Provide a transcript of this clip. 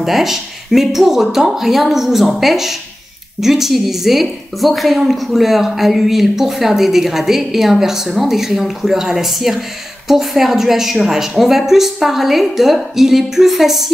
D'ash, mais pour autant, rien ne vous empêche d'utiliser vos crayons de couleur à l'huile pour faire des dégradés et inversement des crayons de couleur à la cire pour faire du hachurage. On va plus parler de il est plus facile.